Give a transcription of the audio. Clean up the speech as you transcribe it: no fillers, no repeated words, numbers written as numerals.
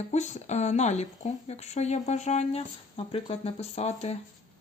Якусь наліпку, якщо є бажання, наприклад, написати.